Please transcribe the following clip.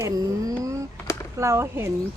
เราเห็น